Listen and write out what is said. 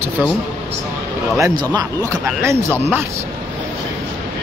To film. Look at the lens on that. Look at the lens on that.